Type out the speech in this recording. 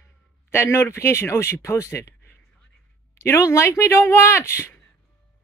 That notification. Oh, she posted. You don't like me? Don't watch.